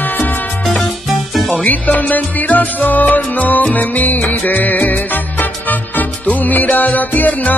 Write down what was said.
Ojitos mentirosos, no me mires, tu mirada tierna.